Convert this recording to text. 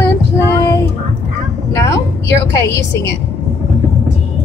And play. No? You're okay. You sing it.